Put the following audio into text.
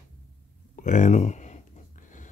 Bueno.